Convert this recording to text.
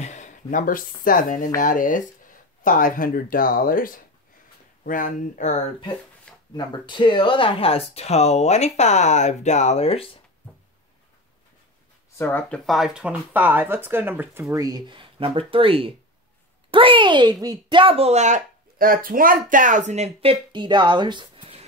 Number 7, and that is $500. Round or number 2, that has $25. So we're up to 525. Let's go number 3. Number 3. Greed! We double that. That's $1,050.